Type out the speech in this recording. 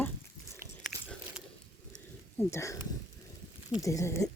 Ito.